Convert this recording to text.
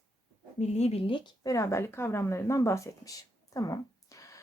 Milli birlik, beraberlik kavramlarından bahsetmiş. Tamam.